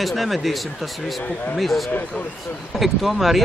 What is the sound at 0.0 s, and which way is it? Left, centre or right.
Speech, centre.